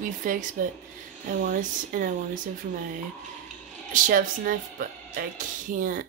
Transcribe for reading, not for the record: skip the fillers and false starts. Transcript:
Be fixed, but I want to save for my chef's knife, but I can't.